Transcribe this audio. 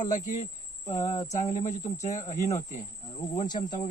बोलला की चांगली म्हणजे तुमचे ही नव्हती उगवण क्षमता.